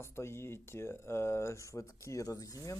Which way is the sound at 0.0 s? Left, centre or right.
Left.